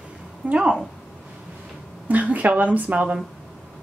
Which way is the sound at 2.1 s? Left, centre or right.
Right.